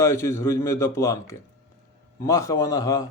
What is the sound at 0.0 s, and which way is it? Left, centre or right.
A man's voice, centre.